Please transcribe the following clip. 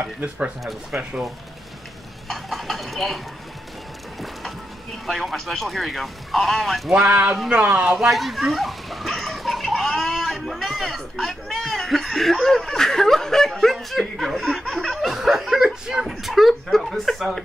This person has a special. Oh, you want my special? Here you go. Oh my. Wow, nah, why you do? Oh, I missed! I missed! Here you go. Why did you do that? Was so